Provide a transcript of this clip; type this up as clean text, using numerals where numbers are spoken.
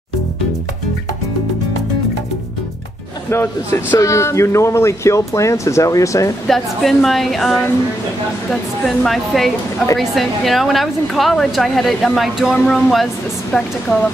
No, so you normally kill plants? Is that what you're saying? That's been my fate of recent. You know, when I was in college, my dorm room was a spectacle of